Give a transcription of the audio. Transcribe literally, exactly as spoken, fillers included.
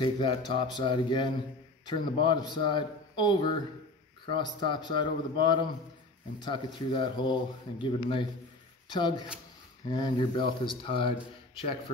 Take that top side again, turn the bottom side over, cross the top side over the bottom, and tuck it through that hole and give it a nice tug, and your belt is tied. Check for